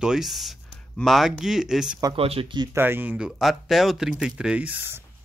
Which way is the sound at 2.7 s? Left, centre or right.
Right.